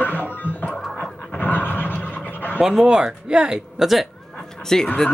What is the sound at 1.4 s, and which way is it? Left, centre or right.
Pant, left.